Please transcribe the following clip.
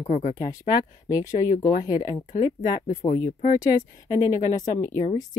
Kroger Cashback. Make sure you go ahead and clip that before you purchase, and then you're going to submit your receipt.